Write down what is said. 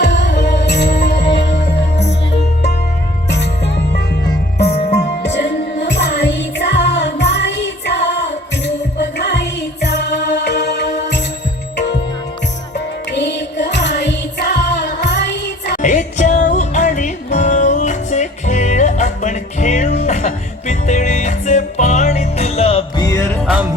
जन्म बाईचा बाईचा खूप घाईचा, एक आईचा आईचा. हे चाऊ आणि माऊचे खेळ आपण खेळू, पितळीचे पाणी तुला बियर आम्ही.